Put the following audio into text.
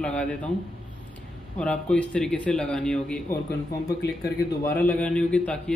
लगा देता हूँ और आपको इस तरीके से लगानी होगी और कंफर्म पर क्लिक करके दोबारा लगानी होगी ताकि।